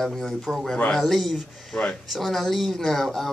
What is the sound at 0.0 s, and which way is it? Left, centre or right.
Speech, centre.